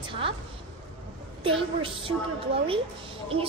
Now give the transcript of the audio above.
Top, they were super glowy, and you